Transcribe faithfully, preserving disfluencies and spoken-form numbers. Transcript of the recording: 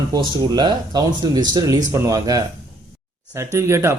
போஸ்ட்டுக்குள்ள counselling லிஸ்ட்டை release பண்ணுவாங்க. Certificate.